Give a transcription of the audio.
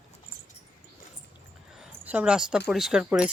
সব রাস্তা পরিষ্কার করেছে।